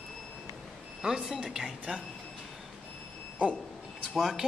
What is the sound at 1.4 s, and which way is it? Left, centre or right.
Speech, centre.